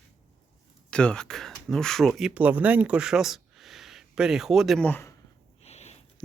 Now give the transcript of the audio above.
Так, ну що, і плавненько зараз переходимо.